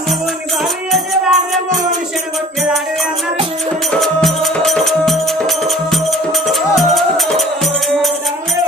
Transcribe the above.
మొగోని బాగు చేసేదానివే, మొగోని చెడగొట్టేదానివే అన్నారు.